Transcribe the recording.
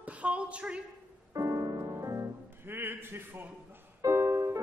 Paltry. Pitiful.